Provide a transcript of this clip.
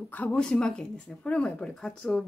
鹿児島県ですね。これもやっぱり鰹。